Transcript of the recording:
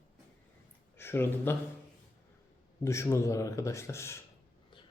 Şurada da duşumuz var arkadaşlar.